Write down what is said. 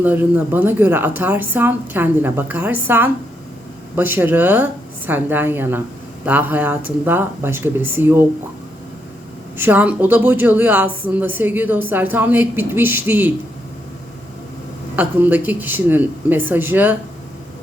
Adımlarını bana göre atarsan, kendine bakarsan başarı senden yana. Daha hayatında başka birisi yok. Şu an o da bocalıyor aslında sevgili dostlar. Tam net bitmiş değil. Aklımdaki kişinin mesajı.